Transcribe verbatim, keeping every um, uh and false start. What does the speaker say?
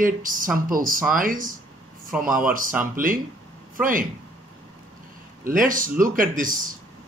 Sample size from our sampling frame. Let's look at this.